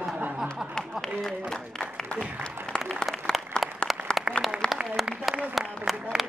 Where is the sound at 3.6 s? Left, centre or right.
Centre.